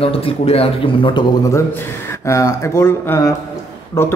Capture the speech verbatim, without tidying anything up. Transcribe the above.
നോട്ടത്തിൽ കൂടിയായിരിക്കും മുന്നോട്ട് പോകുന്നത്. ഇപ്പോൾ ഡോക്ടർ.